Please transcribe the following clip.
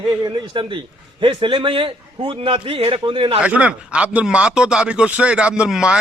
ইসলাম দিই, হে ছেলে মেয়ে হুদ নাতি এরা কোনদিন না। শুনেন, আপনার মা তো দাবি করছে এটা আপনার।